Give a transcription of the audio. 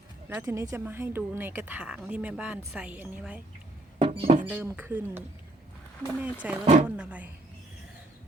แล้วทีนี้จะมาให้ดูในกระถางที่แม่บ้านใส่อันนี้ไว้ นี่เริ่มขึ้น ไม่แน่ใจว่าต้นอะไร